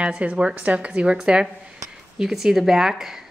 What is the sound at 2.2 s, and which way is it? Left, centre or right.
A woman's voice, centre.